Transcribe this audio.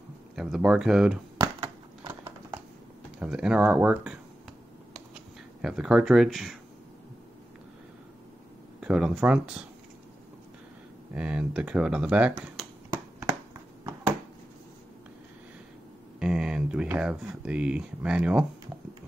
You have the barcode, have the inner artwork, have the cartridge, code on the front, and the code on the back. And we have the manual.